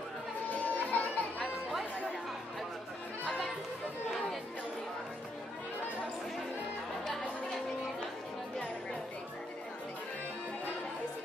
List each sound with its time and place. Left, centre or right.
0.5 s music: left